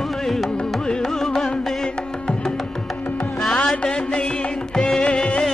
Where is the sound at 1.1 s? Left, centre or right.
Centre.